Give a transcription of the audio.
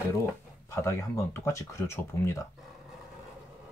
대로 바닥에 한번 똑같이 그려줘 봅니다.